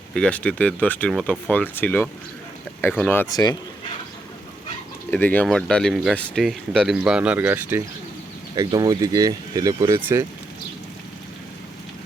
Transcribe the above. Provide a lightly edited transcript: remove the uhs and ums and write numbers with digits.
এই গাছটিতে 10টির মতো ফল ছিল, এখনও আছে। এদিকে আমার ডালিম গাছটি, ডালিম বা আনার গাছটি একদম ওইদিকে হেলে পড়েছে।